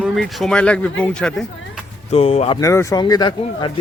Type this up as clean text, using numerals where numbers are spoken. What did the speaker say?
Minute সময় লাগবে পৌঁছাতে। তো আপনারাও সঙ্গে থাকুন আর।